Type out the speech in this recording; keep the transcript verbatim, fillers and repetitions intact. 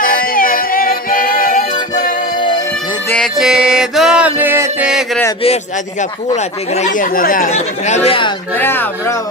Te grăbești, măi? De ce, Doamne, te grăbești? Adică pula te grăbești, da, da. Bravo, bravo, bravo.